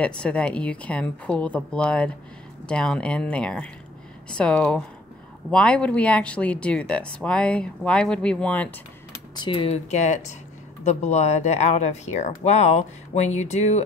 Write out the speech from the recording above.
So that you can pull the blood down in there. So why would we actually do this? Why would we want to get the blood out of here? Well, when you do